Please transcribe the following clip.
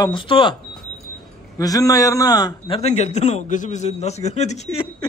Ya Mustafa. Gözünün ayarına. Nereden geldi lan o? Gözümüzü nasıl görmedik?